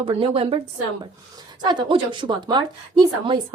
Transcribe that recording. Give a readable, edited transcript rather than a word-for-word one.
November, December. Zaten Ocak, Şubat, Mart, Nisan, Mayıs,